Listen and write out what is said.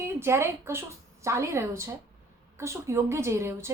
જ્યારે કશું ચાલી રહ્યું છે, કશુંક યોગ્ય જઈ રહ્યું છે.